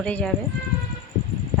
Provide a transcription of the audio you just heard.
যাবে।